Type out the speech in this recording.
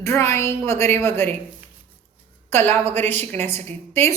Drawing वगैरे वगैरे, कला वगैरे शिकण्यासाठी ते.